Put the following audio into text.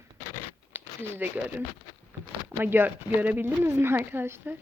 Siz de görün. Ama görebildiniz mi arkadaşlar?